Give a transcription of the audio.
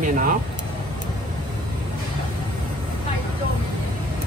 面啊。